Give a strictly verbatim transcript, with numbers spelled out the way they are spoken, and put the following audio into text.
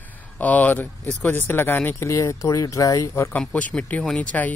और इसको जैसे लगाने के लिए थोड़ी ड्राई और कंपोस्ट मिट्टी होनी चाहिए।